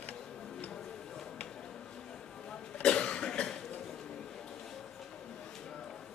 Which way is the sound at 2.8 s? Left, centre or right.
Centre.